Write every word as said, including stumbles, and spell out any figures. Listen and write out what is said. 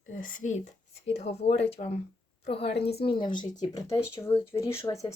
Світ. Світ говорить вам про гарні зміни в житті, про те, що будуть вирішуватися.